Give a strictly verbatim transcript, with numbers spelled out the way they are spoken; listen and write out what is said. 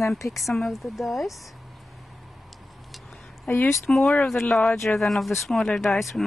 Then pick some of the dies. I used more of the larger than of the smaller dies when